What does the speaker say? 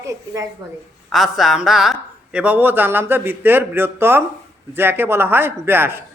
ব্যাস বলে। আচ্ছা, আমরা এভাবেও জানলাম যে বৃত্তের বৃহত্তম জ্যাকে বলা হয় ব্যাস।